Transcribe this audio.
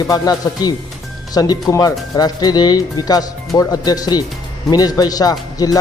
વિભાગના સચિવ સંદીપ કુમાર, રાષ્ટ્રીય ડેરી વિકાસ બોર્ડ અધ્યક્ષ શ્રી મિનેશભાઈ શાહ, જિલ્લા.